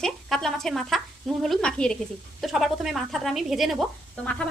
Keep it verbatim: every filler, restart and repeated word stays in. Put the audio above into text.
কাতলা মাছের মাথা নুন হলুদ মাখিয়ে রেখেছি। তো সবার প্রথমে মাথাটা আমি ভেজে নেব। তো মাথা।